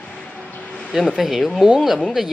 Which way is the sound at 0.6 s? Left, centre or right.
Left.